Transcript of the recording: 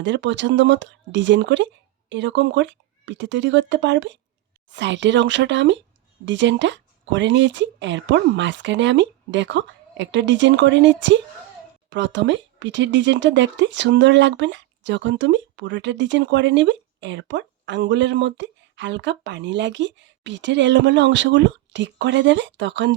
তোমাদের পছন্দ মতো ডিজাইন করে এরকম করে পিঠে তৈরি করতে পারবে। সাইডের অংশটা আমি ডিজাইনটা করে নিয়েছি। এরপর মাঝখানে আমি দেখো একটা ডিজাইন করে নিচ্ছি। প্রথমে পিঠের ডিজাইনটা দেখতে সুন্দর লাগবে না, যখন তুমি পুরোটা ডিজাইন করে নেবে। এরপর আঙ্গুলের মধ্যে হালকা পানি লাগিয়ে পিঠের এলোমেলো অংশগুলো ঠিক করে দেবে, তখন।